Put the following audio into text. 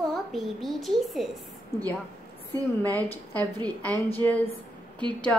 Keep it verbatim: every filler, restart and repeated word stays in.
For baby Jesus. Yeah, she made every angels, guitar.